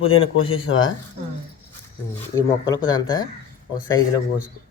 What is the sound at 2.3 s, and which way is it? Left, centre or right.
Speech, centre.